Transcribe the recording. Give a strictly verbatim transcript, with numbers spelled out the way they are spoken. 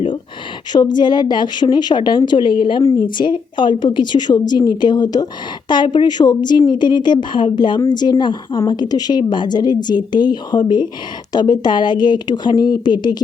সবজিওয়ালার ডাক শুনে শটান চলে গেলাম নিচে, অল্প কিছু সবজি নিতে হতো। তারপরে সবজি নিতে নিতে ভাবলাম যে না, আমাকে তো সেই বাজারে যেতেই হবে, তবে তার আগে একটুখানি পেটে।